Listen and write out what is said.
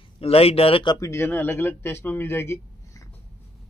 Light dark काफ़ी design अलग अलग टेस्ट में मिल जाएगी।